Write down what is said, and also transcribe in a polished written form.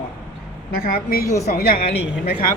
นะครับ มีอยู่ 2 อย่างอันนี้เห็นไหมครับ